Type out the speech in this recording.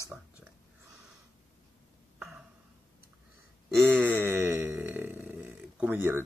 Cioè. E come dire,